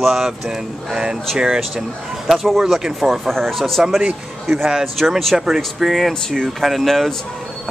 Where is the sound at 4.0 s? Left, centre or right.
Centre.